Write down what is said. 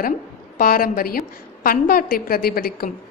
பாரம்பரியம், பண்பாட்டை பிரதிபலிக்கும்.